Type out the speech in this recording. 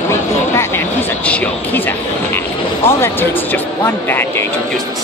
Batman, he's a joke. He's a hack. All that takes is just one bad day to reduce the